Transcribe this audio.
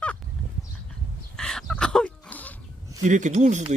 이렇게 누울 수도.